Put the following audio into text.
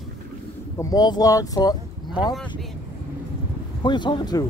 The mall vlog for March. Who are you talking to?